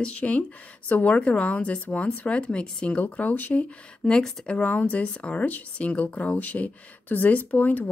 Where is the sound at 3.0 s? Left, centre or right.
Left.